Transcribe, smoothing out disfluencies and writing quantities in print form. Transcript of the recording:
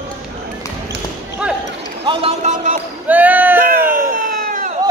나오.